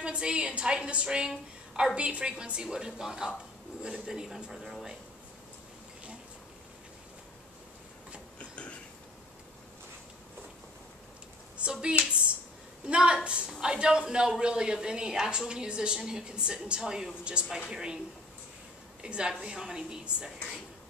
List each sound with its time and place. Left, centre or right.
0.0 s a woman's voice: centre
8.4 s a sound: left
11.5 s a woman's voice: centre
19.0 s a woman's voice: centre